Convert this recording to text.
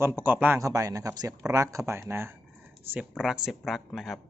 ตอนประกอบร่างเข้าไปนะครับ เสียบปลั๊กเข้าไปนะ เสียบปลั๊กเสียบปลั๊กนะครับ